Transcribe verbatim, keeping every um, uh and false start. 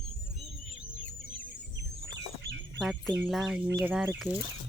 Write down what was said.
பார்த்தீங்களா, இங்கே தான் இருக்குது.